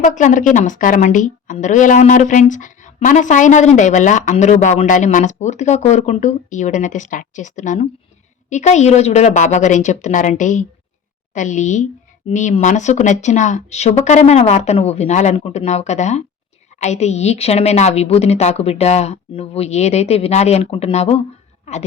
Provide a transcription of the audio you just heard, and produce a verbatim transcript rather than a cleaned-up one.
భక్తులందరికీ నమస్కారం అండి. అందరూ ఎలా ఉన్నారు ఫ్రెండ్స్? మన సాయినాథుని దయ వల్ల అందరూ బాగుండాలి మనస్ఫూర్తిగా కోరుకుంటూ ఈ వీడియోనైతే స్టార్ట్ చేస్తున్నాను. ఇక ఈ రోజు వీడియోలో బాబాగారు ఏం చెప్తున్నారంటే, తల్లి, నీ మనసుకు నచ్చిన శుభకరమైన వార్త నువ్వు వినాలనుకుంటున్నావు కదా, అయితే ఈ క్షణమే నా విభూతిని తాకు బిడ్డా. నువ్వు ఏదైతే వినాలి అనుకుంటున్నావో అదే.